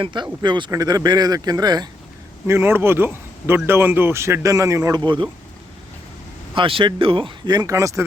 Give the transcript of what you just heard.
ಅಂತ ಉಪಯೋಗಿಸ್ಕೊಂಡಿದ್ದಾರೆ. ಬೇರೆ ಅದಕ್ಕೆಂದರೆ ನೀವು ನೋಡ್ಬೋದು, ದೊಡ್ಡ ಒಂದು ಶೆಡ್ಡನ್ನು ನೀವು ನೋಡ್ಬೋದು. ಆ ಶೆಡ್ಡು ಏನು ಕಾಣಿಸ್ತಿದೆ.